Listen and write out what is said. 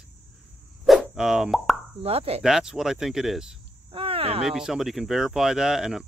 Love it. That's what I think it is. Wow. And maybe somebody can verify that, and